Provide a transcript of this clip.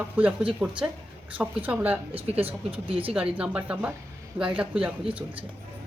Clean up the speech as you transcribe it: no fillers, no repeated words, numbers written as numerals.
খোঁজাখুঁজি করছে সব কিছু। আমরা এসপিকে সব কিছু দিয়েছি, গাড়ির নাম্বার টাম্বার, গাড়িটা খোঁজাখুঁজি চলছে।